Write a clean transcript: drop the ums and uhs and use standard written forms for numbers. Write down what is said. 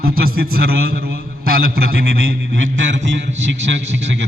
उपस्थित सर्व पालक प्रतिनिधी, विद्यार्थी, शिक्षक, शिक्षक.